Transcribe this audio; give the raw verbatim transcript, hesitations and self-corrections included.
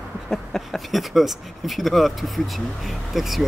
Because if you don't have to Fuji, it takes you.